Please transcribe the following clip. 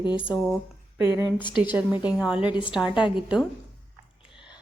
So parents teacher meeting already start ಆಗಿತ್ತು.